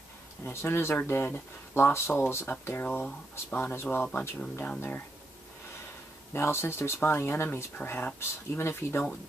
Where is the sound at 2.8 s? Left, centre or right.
Left.